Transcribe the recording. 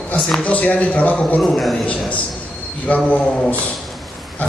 Hace 12 años trabajo con una de ellas y vamos a